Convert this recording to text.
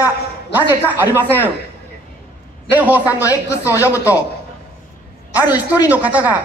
なぜかありません。蓮舫さんの X を読むと、ある一人の方が。